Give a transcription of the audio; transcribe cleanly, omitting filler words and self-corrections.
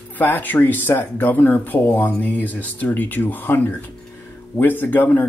Factory set governor pull on these is 3200. With the governor